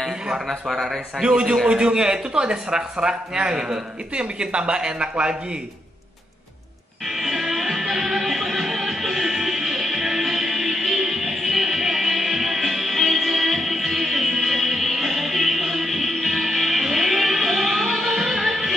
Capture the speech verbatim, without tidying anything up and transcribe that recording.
Iya. Warna suara Ressa Di gitu ujung-ujungnya itu tuh ada serak-seraknya Nah. gitu. Itu yang bikin tambah enak lagi.